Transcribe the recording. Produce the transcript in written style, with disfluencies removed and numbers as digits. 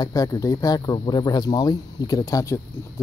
Backpack or daypack or whatever has MOLLE, you could attach it.